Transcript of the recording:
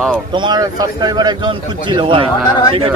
তোমার সাবস্ক্রাইবার একজন খুঁজছিল ভাই, ঠিক আছে।